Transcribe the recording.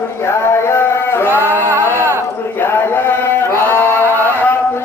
સૂર્યાય સ્વાહા. સૂર્યાય સ્વાહા.